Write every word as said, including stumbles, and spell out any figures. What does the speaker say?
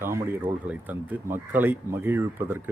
Comedy ரோல்களை தந்து மக்களை மகிழ்விப்பதற்கு.